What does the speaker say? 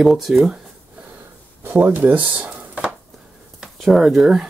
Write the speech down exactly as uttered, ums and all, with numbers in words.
Able to plug this charger.